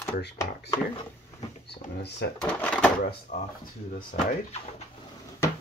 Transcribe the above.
First box here. So I'm going to set the rest off to the side.